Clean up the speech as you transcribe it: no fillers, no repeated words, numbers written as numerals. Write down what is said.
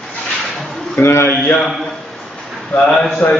跟刚才一样，来，甩。